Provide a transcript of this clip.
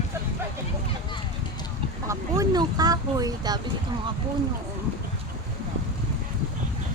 Mga puno, kahoy. Dami dito mga puno. Oh.